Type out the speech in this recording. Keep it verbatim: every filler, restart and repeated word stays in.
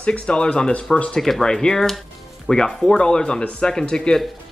Six dollars on this first ticket right here. We got four dollars on the second ticket.